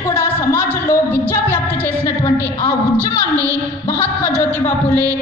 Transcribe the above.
కూడా సమాజంలో విద్యా వ్యాప్తి చేసినటువంటి ఆ ఉద్యమాన్ని మహాత్మా జ్యోతిబా పూలే.